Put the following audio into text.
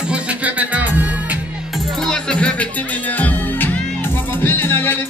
Pussy for me now. Who was the favorite thing now? Papa Pilling.